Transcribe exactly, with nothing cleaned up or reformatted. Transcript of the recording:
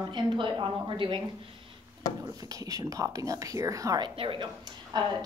Input on what we're doing. Notification popping up here. All right, there we go. Uh,